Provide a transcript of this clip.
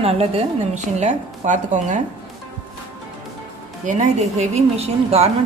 நல்லது இந்த மிஷினில், பார்த்துக்கோங்க. ஏன்னா இது heavy machine, garment.